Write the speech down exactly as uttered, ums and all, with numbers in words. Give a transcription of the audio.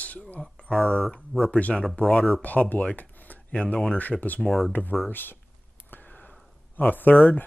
are represent a broader public and the ownership is more diverse. Uh, third,